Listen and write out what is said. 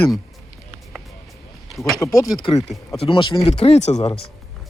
Ти хочеш капот відкрити? А ти думаєш, він відкриється зараз?